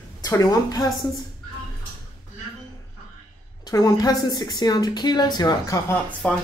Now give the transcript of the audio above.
21 persons. 21 persons, 1,600 kilos. You're out of car park, it's fine.